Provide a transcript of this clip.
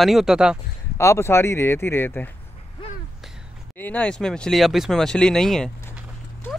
पानी होता था, अब सारी रेत ही रेत है। ये ना इसमें मछली, अब इसमें मछली नहीं है।